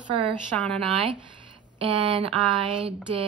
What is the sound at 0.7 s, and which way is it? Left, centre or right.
Speech, centre.